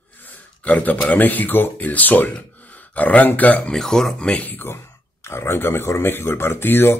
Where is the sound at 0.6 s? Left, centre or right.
Left.